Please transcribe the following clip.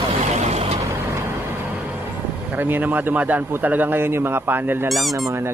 Karamihan ng mga dumadaan po talaga ngayon yung mga panel na lang ng mga